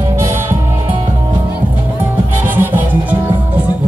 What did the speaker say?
Cidade de.